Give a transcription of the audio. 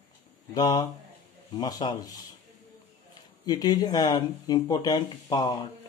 The muscles. It is an important part.